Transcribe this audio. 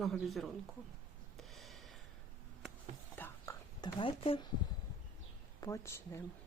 Візерунку. Так, давайте почнемо.